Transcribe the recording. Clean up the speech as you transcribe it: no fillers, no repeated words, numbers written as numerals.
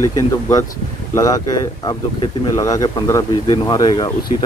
लेकिन जब गछ लगा के आप जो खेती में लगा के 15-20 दिन हुआ रहेगा, उसी।